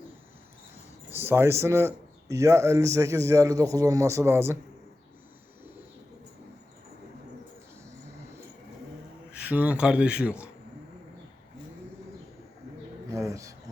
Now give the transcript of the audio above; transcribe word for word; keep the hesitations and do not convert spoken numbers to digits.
Sayısını ya elli sekiz ya elli dokuz olması lazım. Şunun kardeşi yok. Evet.